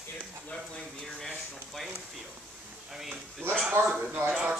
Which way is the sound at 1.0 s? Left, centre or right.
Centre.